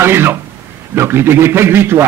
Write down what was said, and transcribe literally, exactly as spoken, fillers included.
Raison. Donc, il y a quelques victoires.